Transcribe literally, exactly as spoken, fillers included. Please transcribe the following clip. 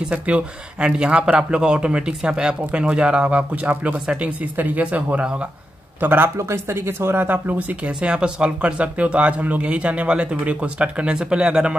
सकते हो। एंड यहाँ पर आप लोग का ऑटोमेटिक से यहाँ पर ऐप ओपन हो जा रहा होगा, कुछ आप लोग का सेटिंग्स इस तरीके से हो रहा होगा। तो अगर आप लोग का इस तरीके से हो रहा है तो आप लोग उसे कैसे यहाँ पर सॉल्व कर सकते हो, तो आज हम लोग यही जानने वाले हैं। तो वीडियो को स्टार्ट करने से पहले अगर हम।